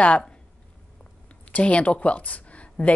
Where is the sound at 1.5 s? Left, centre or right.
Left.